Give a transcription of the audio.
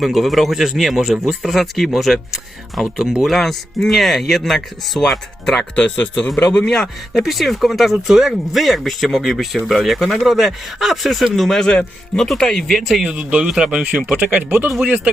Bym go wybrał, chociaż nie, może wóz strażacki, może autoambulans. Nie, jednak SWAT truck to jest coś, co wybrałbym ja. Napiszcie mi w komentarzu, co wy jakbyście mogli, byście wybrali jako nagrodę, a w przyszłym numerze, no tutaj więcej niż do jutra musimy poczekać, bo do 20.